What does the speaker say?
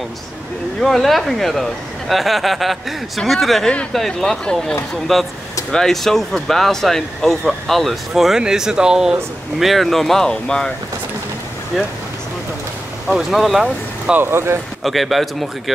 Ons. You are laughing at us. Ze moeten de hele tijd lachen om ons, omdat wij zo verbaasd zijn over alles. Voor hun is het al meer normaal, maar... Yeah? Oh, is not allowed? Oh, oké. Oké, buiten mocht ik